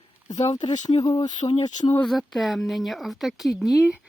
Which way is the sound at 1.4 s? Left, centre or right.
Left.